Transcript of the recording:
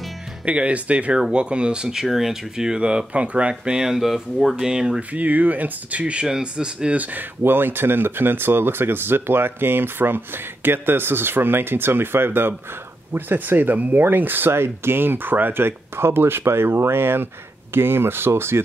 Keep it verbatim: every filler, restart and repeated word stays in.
Hey guys, Dave here. Welcome to the Centurions Review, the punk rock band of Wargame Review Institutions. This is Wellington in the Peninsula. It looks like a Ziploc game from, get this, this is from nineteen seventy-five, the, what does that say? The Morningside Game Project, published by Rand Game Associates.